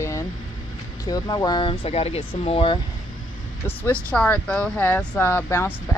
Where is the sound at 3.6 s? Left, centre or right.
Centre.